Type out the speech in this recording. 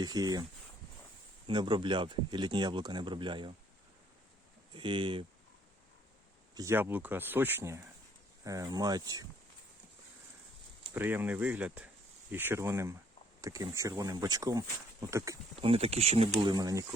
Їх і не обробляв, і літні яблука не обробляю. І яблука сочні, мають приємний вигляд і червоним таким червоним бочком. Ну, так, вони такі ще не були в мене ніколи.